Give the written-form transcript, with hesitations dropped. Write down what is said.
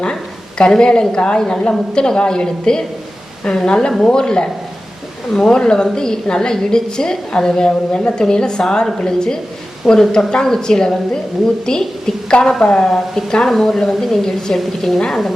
கருவேலங்காய் நல்லா முத்தின காய் எடுத்து நல்லா மோரில் வந்து நல்லா இடித்து அதை ஒரு வெள்ளை துணியில் சாறு பிழிஞ்சு ஒரு தொட்டாங்குச்சியில் வந்து ஊற்றி திக்கான மோரில் வந்து நீங்கள் இடித்து எடுத்துக்கிட்டிங்கன்னா அந்த.